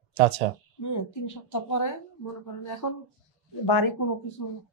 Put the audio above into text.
আচ্ছা। 3 সপ্তাহ পরে মনে করেন এখন বাড়ি কোনো কিছু।